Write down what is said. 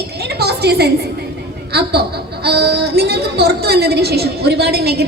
In positive sense. അപ്പോൾ നിങ്ങൾക്ക് പുറത്തു വന്നതിന് ശേഷം ഒരുപാട് നെഗറ്റീവ്.